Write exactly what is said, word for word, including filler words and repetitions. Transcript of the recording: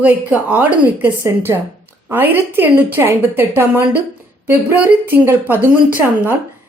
குகைக்கு ஆடு மேய்க்க சென்றார். ஆயிரத்தி எண்ணூற்றி ஐம்பத்தி எட்டாம் ஆண்டு பிப்ரவரி திங்கள் பதிமூன்றாம் நாள்.